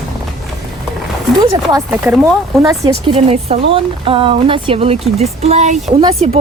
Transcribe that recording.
Дуже класне кермо. У нас є шкіряний салон, у нас є великий дисплей, у нас є.